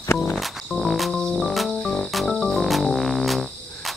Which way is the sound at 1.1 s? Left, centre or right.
Centre.